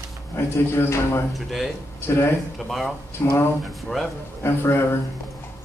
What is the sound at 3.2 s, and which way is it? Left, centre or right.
Speech, left.